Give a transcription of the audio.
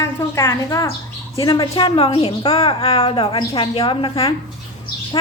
ช่วงกลางนี่ก็สีธรรมชาติมองเห็นก็เอาดอกอัญชันย้อมนะคะ